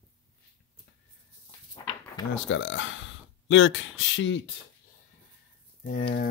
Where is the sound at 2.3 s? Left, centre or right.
Left.